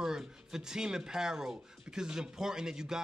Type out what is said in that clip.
For Team Apparel, because it's important that you guys.